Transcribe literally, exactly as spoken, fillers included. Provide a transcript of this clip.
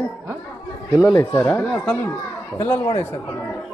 పిల్లలు వేసారా? పిల్లలు, తల్లులు, పిల్లలు కూడా వేసారు. తల్లులు.